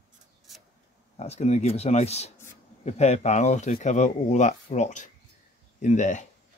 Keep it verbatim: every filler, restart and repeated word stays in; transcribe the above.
That's going to give us a nice repair panel to cover all that rot in there.